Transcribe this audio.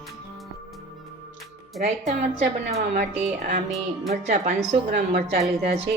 રાયતા મરચાં બનાવવા માટે આ મેં મરચાં 500 ગ્રામ મરચાં લીધા છે.